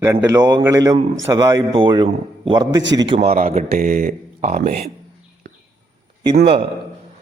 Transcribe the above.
രണ്ട് ലോകങ്ങളിലും സദായിപ്പോഴും വർദ്ധിച്ചിരിക്കുമാറാകട്ടെ. ആമേൻ. ഇന്ന്